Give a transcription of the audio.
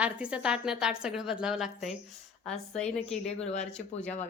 आरतीचं ताट ना ताट सगळं बदलावं लागतंय. आज सईनं केली गुरुवारची पूजा बघा.